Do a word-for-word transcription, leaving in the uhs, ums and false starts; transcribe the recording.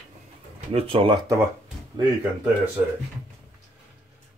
Nyt se on lähtävä liikenteeseen.